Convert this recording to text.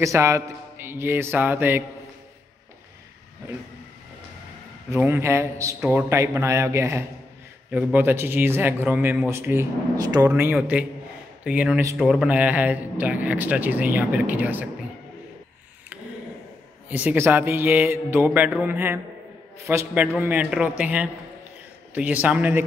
के साथ ये साथ एक रूम है, स्टोर टाइप बनाया गया है, जो कि बहुत अच्छी चीज़ है। घरों में मोस्टली स्टोर नहीं होते, तो ये इन्होंने स्टोर बनाया है, एक्स्ट्रा चीज़ें यहाँ पे रखी जा सकती हैं। इसी के साथ ही ये दो बेडरूम हैं। फर्स्ट बेडरूम में एंटर होते हैं तो ये सामने देख।